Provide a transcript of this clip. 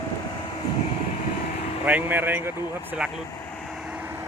แรงไม่แรงก็ดูครับสลักหลุด